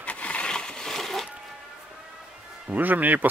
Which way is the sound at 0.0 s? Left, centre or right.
Left.